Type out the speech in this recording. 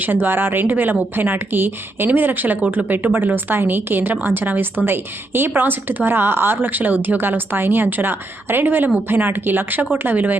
ద్వారా 2030 నాటికి 8 లక్షల కోట్లు పెట్టుబడులు వస్తాయని కేంద్రం అంచనా వేస్తుంది. ఈ ప్రాజెక్టు ద్వారా 6 లక్షల ఉద్యోగాలు వస్తాయని అంచనా. 2030 నాటికి 1,00,000 కోట్ల విలువైన.